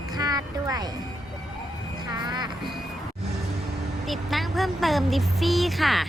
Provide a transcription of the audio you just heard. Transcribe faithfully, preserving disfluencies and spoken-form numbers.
คาดด้วย ค่ะ ติดตั้งเพิ่มเติม Defi ค่ะ